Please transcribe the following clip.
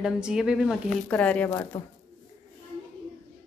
Madam जी, ये भी माकी help करा रिया बार तो।